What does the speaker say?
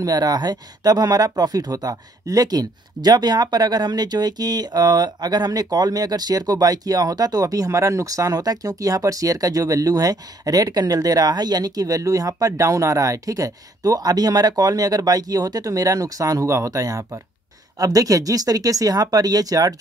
में आ रहा है तब हमारा प्रॉफिट होता। लेकिन जब यहाँ पर अगर हमने जो है कि अगर हमने कॉल में अगर शेयर को बाय किया होता तो अभी हमारा नुकसान होता, क्योंकि यहाँ पर शेयर का जो वैल्यू है रेड कैंडल दे रहा है, यानी कि वैल्यू यहाँ पर डाउन आ रहा है, ठीक है। तो अभी हमारा कॉल में अगर बाय किए होते तो मेरा नुकसान हुआ होता यहाँ पर। अब देखिए जिस तरीके से यहाँ पर ये चार्ट।